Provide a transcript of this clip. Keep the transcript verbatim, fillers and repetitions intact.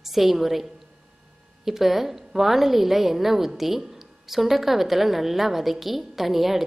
செய்முறை. இப்போ வாணலியில் எண்ணெய் ஊற்றி சுண்டக்காய் வத்தலை நல்லா வதக்கி தனியாக எடுத்து.